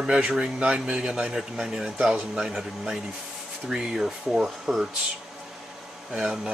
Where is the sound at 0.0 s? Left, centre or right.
Centre.